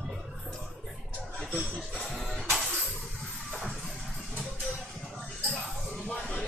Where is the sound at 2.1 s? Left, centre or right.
Centre.